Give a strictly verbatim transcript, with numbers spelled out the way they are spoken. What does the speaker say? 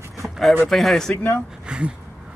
Alright, we're playing hide and seek now.